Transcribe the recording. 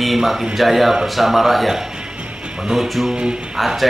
Makin jaya bersama rakyat menuju Aceh.